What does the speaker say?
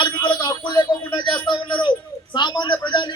కార్మికులకు హక్కులు లేకోకుండా చేస్తా ఉన్నారు. సామాన్య ప్రజాని.